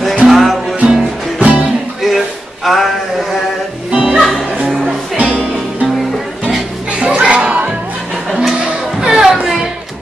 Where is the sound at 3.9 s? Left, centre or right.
Right.